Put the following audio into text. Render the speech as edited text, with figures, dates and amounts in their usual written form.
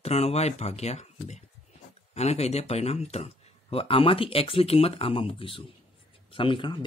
3 Y ભાગ્યા 2. આને કહી દે પરિણામ 3. હવે આમાંથી એક્સની કિંમત આમાં મૂકીશું, સમીકરણ.